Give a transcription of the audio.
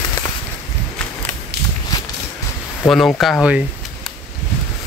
Punong kahoy.